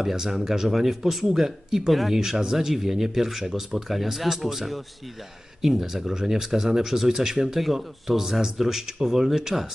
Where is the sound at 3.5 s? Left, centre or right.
Centre.